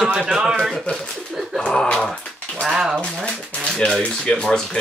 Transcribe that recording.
Aw, darn. Wow, marzipan. Yeah, I used to get marzipan.